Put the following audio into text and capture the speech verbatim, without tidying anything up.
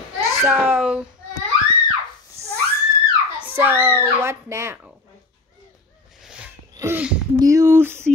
So, so what now? You see.